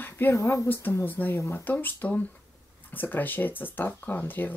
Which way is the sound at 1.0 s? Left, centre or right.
Left.